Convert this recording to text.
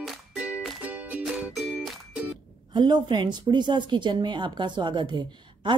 Hello friends, फूडीसास kitchen में आपका स्वागत है। आज